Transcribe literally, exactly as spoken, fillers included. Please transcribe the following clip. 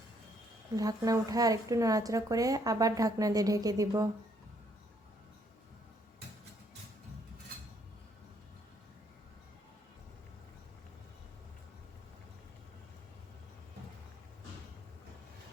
ঢাকনা উঠায় আরেকটু নাড়াচাড়া করে আবার ঢাকনা দিয়ে ঢেকে দিব।